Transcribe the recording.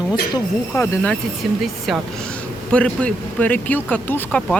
Вуха 11,70. Перепілка тушка по